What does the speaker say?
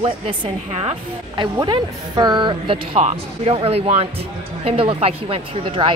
Split this in half. I wouldn't fur the top. We don't really want him to look like he went through the dryer.